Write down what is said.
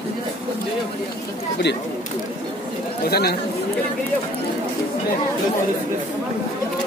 Apa dia? Oh, sana.